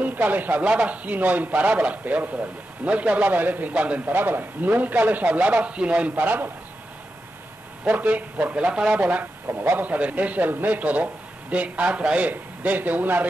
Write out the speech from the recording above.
Nunca les hablaba sino en parábolas, peor todavía. No es que hablaba de vez en cuando en parábolas, nunca les hablaba sino en parábolas. ¿Por qué? Porque la parábola, como vamos a ver, es el método de atraer desde una